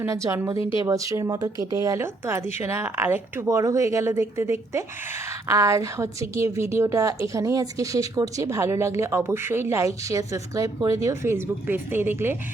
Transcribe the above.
সোনার জন্মদিনটা এবছরের মতো কেটে গেল। তো আদিসোনা আরেকটু বড় হয়ে গেল দেখতে দেখতে। আর হচ্ছে গিয়ে ভিডিওটা এখানেই আজকে শেষ করছি। ভালো লাগলে অবশ্যই like, share, subscribe করে দিও। ফেসবুক পেজ থেকে দেখলে।